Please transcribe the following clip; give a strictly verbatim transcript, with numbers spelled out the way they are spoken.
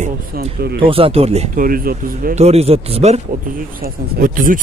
To'qson to'rt. To'qson to'rtlik. To'rt yuz o'ttiz bir. To'rt yuz o'ttiz bir. O'ttiz uch sakson sakkiz. O'ttiz uch.